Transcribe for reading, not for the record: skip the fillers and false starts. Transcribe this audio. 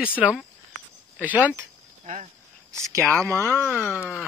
ఇస్తున్నాం. యశ్వంత్, స్కామా?